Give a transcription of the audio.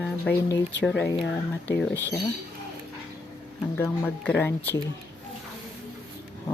By nature ay matuyo siya hanggang mag-crunchy.